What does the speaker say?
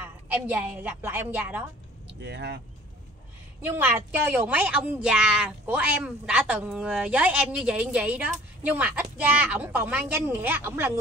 Em về gặp lại ông già đó. Về ha. Nhưng mà cho dù mấy ông già của em đã từng với em như vậy như vậy đó, nhưng mà ít ra ổng còn mang danh nghĩa ổng là người.